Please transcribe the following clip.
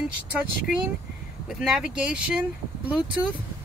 Touchscreen with navigation, Bluetooth.